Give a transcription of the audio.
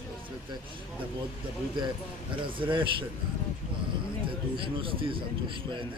Prosvete da bude razrešena te dužnosti zato što je